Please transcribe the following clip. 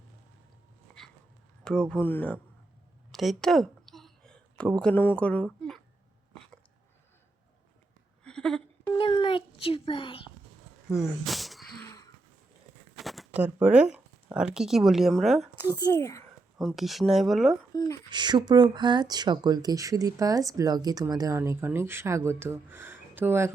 প্রভুর নাম, তাই তো? প্রভুকে নমো করো। হুম। তারপরে আর কি কি বলি আমরা? ওম কৃষ্ণায় বলো। সুপ্রভাত সকলকে, সুদীপাস ব্লগে তোমাদের অনেক অনেক স্বাগত। তো এখন।